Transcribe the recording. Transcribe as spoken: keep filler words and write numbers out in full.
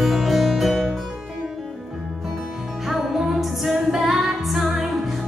I want to turn back time.